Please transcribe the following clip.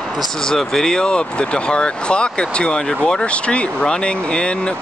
This is a video of the Daharic clock at 200 Water Street running in